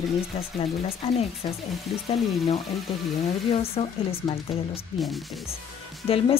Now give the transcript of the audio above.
Las glándulas anexas, el cristalino, el tejido nervioso, el esmalte de los dientes. Del